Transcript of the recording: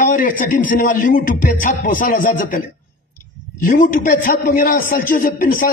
གར་རི་རྩ་ཁྲིམས་སི་ནང་ང་ལེའུ་དྲུག་པའི་ཚད་པོ་སལ་ལ་མཛད་མཛད་དེ་ལེ། ལེའུ་དྲུག་པའི་ཚད་པོ་ཉེ་རང་སལ་ཅེས་ཡོད་པིན།